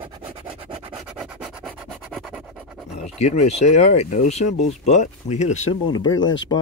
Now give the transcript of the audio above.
I was getting ready to say, all right, no symbols, but we hit a symbol in the very last spot.